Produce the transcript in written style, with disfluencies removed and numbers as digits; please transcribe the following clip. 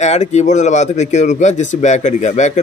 Add keyboard എന്നുള്ള ഭാഗത്ത് click ചെയ്ത് കൊടുക്കുക. ജസ്റ്റ് ബാക്ക് അടിക്കുക. ബാക്ക്.